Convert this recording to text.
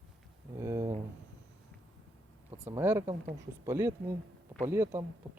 По ЦМРкам там щось палетний, по палетам.